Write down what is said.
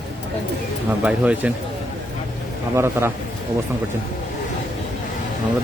বাইর হয়েছেন, আবারও তারা অবস্থান করছেন। আমরা।